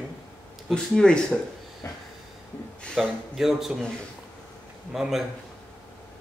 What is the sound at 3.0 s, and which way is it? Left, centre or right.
Speech, centre.